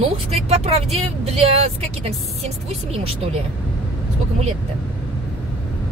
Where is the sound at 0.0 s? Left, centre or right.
Right.